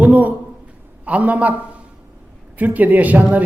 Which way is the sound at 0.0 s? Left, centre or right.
Right.